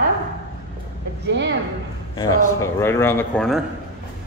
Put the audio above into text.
A gym. Yeah, so right around the corner.